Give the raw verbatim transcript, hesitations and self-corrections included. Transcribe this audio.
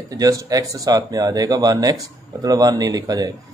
तो just x साथ में आ जाएगा, वन एक्स मतलब वन नहीं लिखा जाएगा।